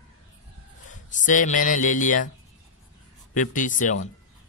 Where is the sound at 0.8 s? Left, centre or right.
Left.